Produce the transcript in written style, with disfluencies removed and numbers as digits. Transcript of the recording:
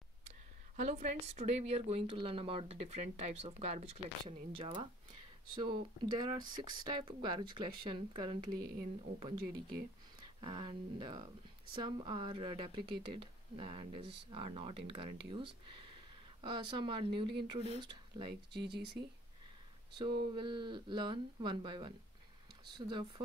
Hello friends, today we are going to learn about the different types of garbage collection in Java. So there are 6 types of garbage collection currently in OpenJDK, and some are deprecated and are not in current use. Some are newly introduced like GGC. So we'll learn one by one. So the